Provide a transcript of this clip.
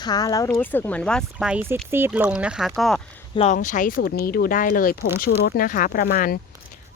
คะแล้วรู้สึกเหมือนว่าใบซีดๆลงนะคะ ก็ลองใช้สูตรนี้ดูได้เลยผงชูรสนะคะ ประมาณ